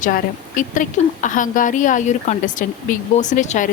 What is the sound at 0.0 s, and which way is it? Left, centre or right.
Speech, left.